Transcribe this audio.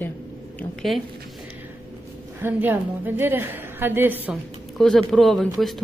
Ok, andiamo a vedere adesso cosa provo in questo.